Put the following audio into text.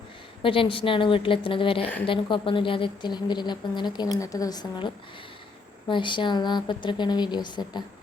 ഒരു ടെൻഷനാണ് വീട്ടിലെത്തുന്നത് വരെ. എന്തായാലും കുഴപ്പമൊന്നുമില്ലാതെ എത്തി, അൽഹംദുലില്ലാ. അപ്പോൾ ഇങ്ങനെയൊക്കെയാണ് ഇന്നത്തെ ദിവസങ്ങൾ, മാഷാ അല്ലാ. അപ്പോൾ ഇത്രയൊക്കെയാണ് വീഡിയോസ് കേട്ടോ.